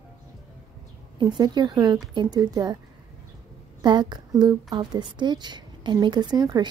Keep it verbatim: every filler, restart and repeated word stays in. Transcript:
Insert your hook into the back loop of the stitch and make a single crochet.